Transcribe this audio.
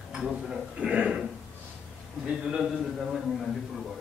འདུག་ཟེར། འདི་ཇུ་ལ་འདི་འདི་ཟླ་མ་ཉི་མ་འདི་ཕུལ་དགོས།